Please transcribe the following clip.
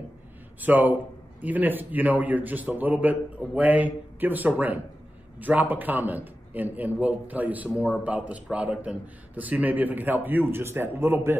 So even if, you know, you're just a little bit away, give us a ring, drop a comment, and we'll tell you some more about this product and to see maybe if it can help you just that little bit.